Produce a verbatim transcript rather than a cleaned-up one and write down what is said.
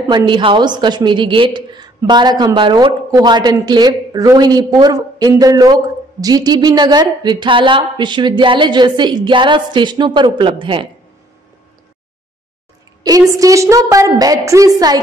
Mandi House, Kashmiri Gate, Barakhamba Road, Kohat Enclave, Rohini Purva, Inderlok, G T B Nagar, Rithala विश्वविद्यालय जैसे ग्यारह स्टेशनों पर उपलब्ध है। इन स्टेशनों पर बैटरी साइकिल।